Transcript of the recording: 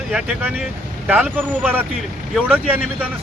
या ठिकाणी ढाल करून उभा राहतील, एवढंच या निमित्तानं.